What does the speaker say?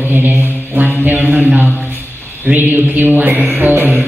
Kede, wan pe ononok. Radio Q1 opwoyi.